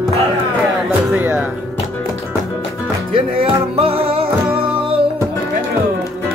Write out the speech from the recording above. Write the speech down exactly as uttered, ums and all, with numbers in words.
Andalucía. Tiene armado.